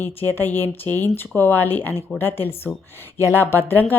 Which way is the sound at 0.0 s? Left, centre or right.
Left.